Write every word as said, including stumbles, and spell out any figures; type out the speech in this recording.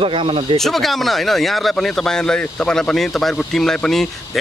शुभकामना शुभकामना होइन, यहाँहरूलाई पनि, तपाईँहरूलाई तपाईँलाई पनि, तपाईँहरूको टिमलाई पनि।